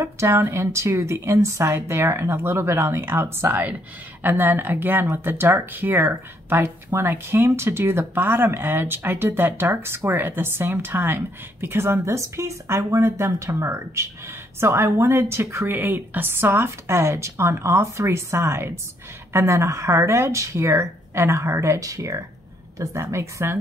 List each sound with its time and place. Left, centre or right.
0.0 s a woman's voice: right